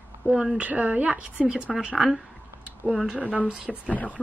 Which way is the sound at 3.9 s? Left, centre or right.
Left.